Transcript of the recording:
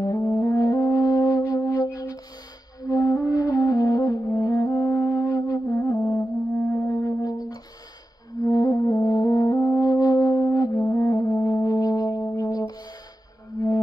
(no speech)